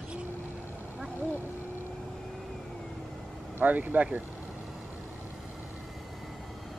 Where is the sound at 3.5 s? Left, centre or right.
Right.